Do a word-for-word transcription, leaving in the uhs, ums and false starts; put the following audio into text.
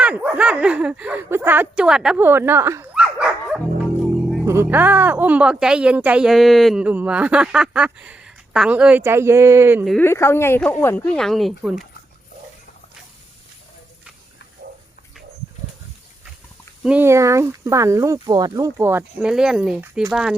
นั่นนั่นผู้สาวจวดนะโพดเนาะ เอออุ้มบอกใจเย็นใจเย็น อุ้มว่า ตังเอ้ยใจเย็นหรือเขาใหญ่เขาอ้วนคือหยังนี่คุณ นี่นะบ้านลุงปอดลุงปอดแม่เลี้ยนนี่ที่บ้าน